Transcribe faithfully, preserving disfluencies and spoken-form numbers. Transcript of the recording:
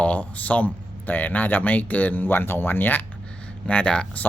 ซ่อม แต่น่าจะไม่เกินวันสองวันเนี้ย น่าจะซ่อม